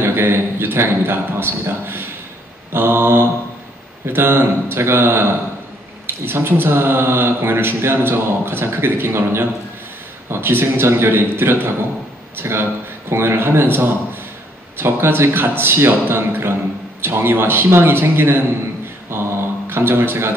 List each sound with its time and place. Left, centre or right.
0.0 s a man's voice: right
19.1 s a sound: right
19.7 s speech: right